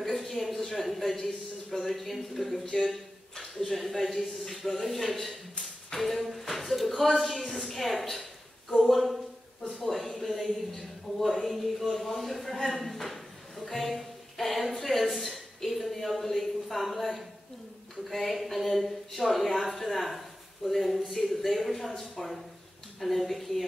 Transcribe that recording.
Book of James is written by Jesus' brother James. The book of Jude is written by Jesus' brother Jude. You know, so because Jesus kept going with what he believed and what he knew God wanted for him, okay, it influenced even the unbelieving family. Okay, and then shortly after that, well then we see that they were transformed and then became.